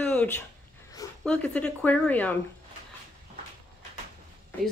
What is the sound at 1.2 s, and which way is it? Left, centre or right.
Speech, centre.